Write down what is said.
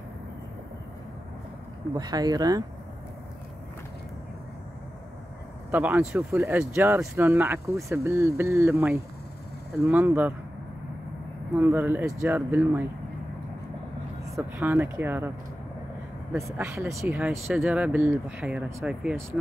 بحيرة. طبعا شوفوا الأشجار شلون معكوسة بالمي، المنظر، منظر الأشجار بالمي، سبحانك يا رب. بس أحلى شيء هاي الشجرة بالبحيرة، شايفيها شلون؟